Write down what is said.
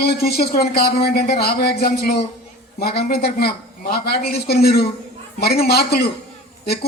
చూస్ చేసుకోవడానికి కారణం ఏంటంటే, రాబోయే ఎగ్జామ్స్లో మా కంపెనీ తరఫున మా ప్యాటర్న్ తీసుకొని మీరు మరిన్ని మార్కులు ఎక్కువ.